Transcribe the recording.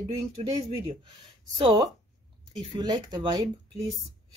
Doing today's video. So if you like the vibe, please.